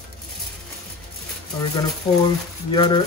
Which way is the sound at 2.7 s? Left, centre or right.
Centre.